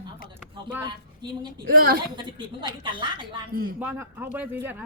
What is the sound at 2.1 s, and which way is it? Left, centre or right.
Speech, right.